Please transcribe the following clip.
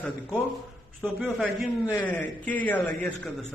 Καταστατικό, στο οποίο θα γίνουν και οι αλλαγές καταστατικού.